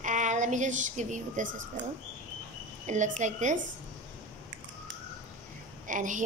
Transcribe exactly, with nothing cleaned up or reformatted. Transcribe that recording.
And let me just give you this as well. It looks like this. And here.